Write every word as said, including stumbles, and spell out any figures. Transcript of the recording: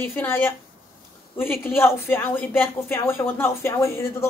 Nadiifinaya wixii keliyaha u fiican, wixii beerka u fiican, wixii wadnaha u fiican, wixii xididada.